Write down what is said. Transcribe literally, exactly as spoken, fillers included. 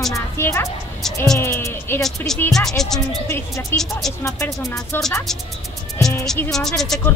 Ciega. Eh, ella es Priscila, es un, Priscila Pinto, es una persona sorda. Eh, quisimos hacer este corto.